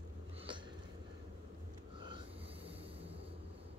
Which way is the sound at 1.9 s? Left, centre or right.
Centre.